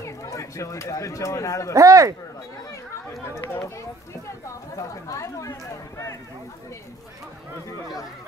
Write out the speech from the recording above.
It's been chilling out of the Hey! For like a minute though. I'm talking like 45 degrees, 50.